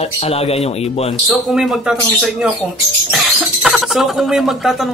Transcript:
Alaga yung ibon. So kung may magtatanong sa inyo kung